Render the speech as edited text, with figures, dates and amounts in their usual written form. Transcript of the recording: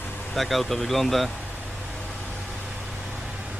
Tak auto wygląda.